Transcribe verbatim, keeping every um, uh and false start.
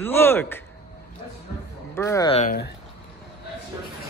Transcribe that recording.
Look. Bruh.